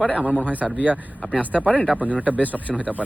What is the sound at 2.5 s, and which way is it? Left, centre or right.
Speech, centre.